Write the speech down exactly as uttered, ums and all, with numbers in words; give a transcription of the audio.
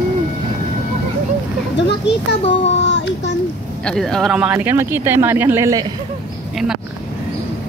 Cuma kita bawa ikan. Orang makan ikan mah kita yang makan ikan lele. Enak.